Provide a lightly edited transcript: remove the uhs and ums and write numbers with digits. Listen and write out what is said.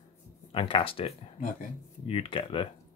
and cast it, Okay. you'd get the.